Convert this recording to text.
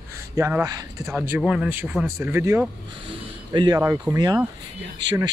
يعني راح تتعجبون من تشوفون هسه الفيديو اللي اراويكم اياه شنو.